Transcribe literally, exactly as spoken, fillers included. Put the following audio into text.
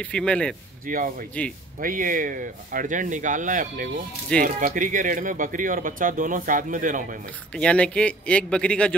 Female है। जी हाँ भाई। जी भाई ये अर्जेंट निकालना है अपने को जी। और बकरी के रेट में बकरी और बच्चा दोनों साथ में दे रहा हूँ भाई मैं। यानी कि एक बकरी का जो।